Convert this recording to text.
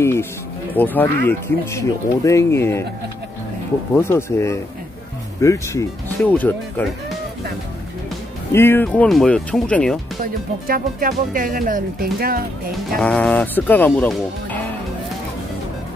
고사리에 김치에 오뎅에 버섯에 멸치, 새우젓갈. 이건 뭐예요? 청국장이에요? 좀 복잡 이거는 된장. 아, 쓱가가무라고.